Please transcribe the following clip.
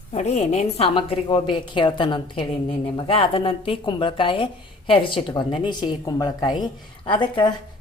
ನೋಡಿ, ಏನೇನು ಸಾಮಗ್ರಿಗಳು ಬೇಕು ಹೇಳ್ತಾನಂತ ಹೇಳಿ ನಿಮಗೆ. ಅದನ್ನಂತಿ ಕುಂಬಳಕಾಯಿ ಹೆರಿಸಿಟ್ಕೊಂಡೇನಿ, ಸಿಹಿ ಕುಂಬಳಕಾಯಿ. ಅದಕ್ಕೆ.